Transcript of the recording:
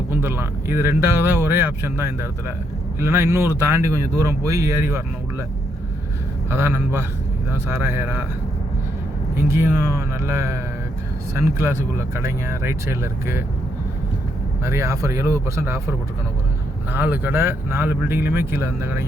பூந்துடலாம். இது ரெண்டாவதாக ஒரே ஆப்ஷன் தான் இந்த இடத்துல. இல்லைன்னா இன்னொரு தாண்டி கொஞ்சம் தூரம் போய் ஏறி வரணும் உள்ளே. அதான் நண்பா, இதுதான் சாரா ஹேரா. இங்கேயும் நல்ல சன் கிளாஸுக்குள்ள கடைங்க ரைட் சைடில் இருக்குது. நிறைய ஆஃபர், 70% ஆஃபர் போட்டிருக்கானு பாருங்க. 4 கடை, 4 பில்டிங்லேயுமே கீழே அந்த கடைங்க.